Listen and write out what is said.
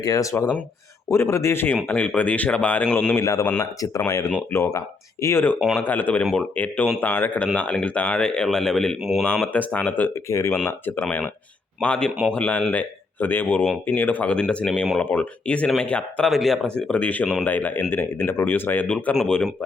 സ്വാഗതം. ഒരു പ്രതീക്ഷയും അല്ലെങ്കിൽ പ്രതീക്ഷയുടെ ഭാരങ്ങളൊന്നുമില്ലാതെ വന്ന ചിത്രമായിരുന്നു ലോക. ഈ ഒരു ഓണക്കാലത്ത് വരുമ്പോൾ ഏറ്റവും താഴെ കിടന്ന അല്ലെങ്കിൽ താഴെയുള്ള ലെവലിൽ മൂന്നാമത്തെ സ്ഥാനത്ത് കയറി വന്ന ചിത്രമാണ്. ആദ്യം മോഹൻലാലിന്റെ ഹൃദയപൂർവ്വം, പിന്നീട് ഫഹദിന്റെ സിനിമയും ഉള്ളപ്പോൾ ഈ സിനിമയ്ക്ക് അത്ര വലിയ പ്രതീക്ഷയൊന്നും ഉണ്ടായില്ല. എന്തിന്, ഇതിന്റെ പ്രൊഡ്യൂസറായ ദുൽഖറിന് പോലും.